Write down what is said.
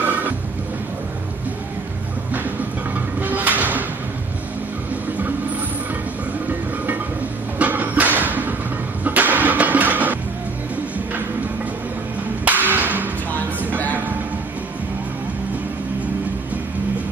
Time, sit back.